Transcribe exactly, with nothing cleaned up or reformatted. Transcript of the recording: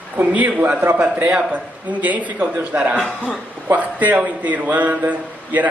Comigo, a tropa trepa, ninguém fica ao Deus dará. O quartel inteiro anda e era.